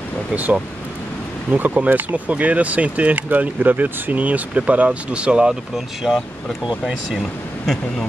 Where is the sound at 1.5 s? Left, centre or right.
Right.